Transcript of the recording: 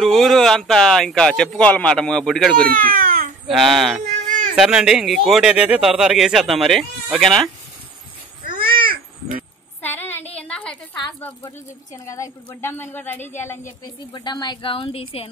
ఊరు అంతా ఇంకా చెప్పుకోవాలన్నమాట బుడ్డిగడి గురించి. సరేనండి, ఈ కోటి ఏదైతే త్వర త్వరగా వేసేద్దాం మరి, ఓకేనా? సరేనండి, ఇందాక అయితే సాస్ బాబు గుడ్లు చూపించాను కదా, ఇప్పుడు బుడ్డమ్మాయిని కూడా రెడీ చేయాలని చెప్పేసి బుడ్డమ్మాయి గౌన్ తీసాను.